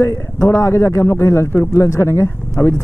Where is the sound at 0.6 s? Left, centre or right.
Left.